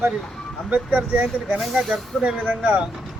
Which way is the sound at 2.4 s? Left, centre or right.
Right.